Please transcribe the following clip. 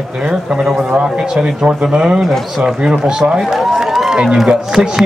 There, coming over the rockets, heading toward the moon. It's a beautiful sight. And you've got 6